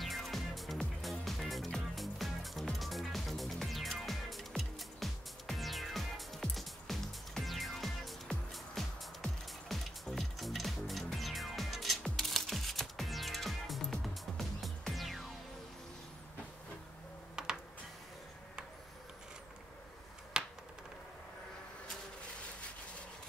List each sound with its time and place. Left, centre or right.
0.0 s music: centre
11.1 s shuffling cards: centre
15.0 s music: centre
17.4 s computer keyboard: centre
20.4 s finger snapping: centre